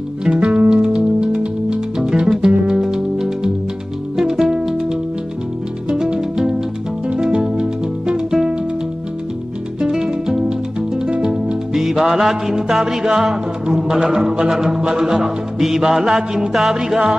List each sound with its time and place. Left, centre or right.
0.4 s music: right
9.8 s music: centre
11.7 s music: centre